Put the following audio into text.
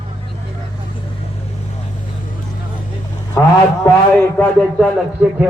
हात पाय एखाद्याच्या लक्ष ठेवा.